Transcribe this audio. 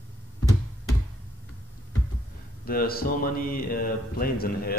There are so many planes in here.